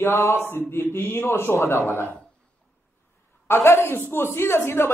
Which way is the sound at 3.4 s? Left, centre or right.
Left.